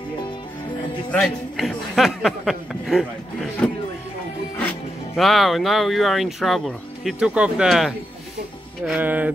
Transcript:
Right. Now you are in trouble. He took off the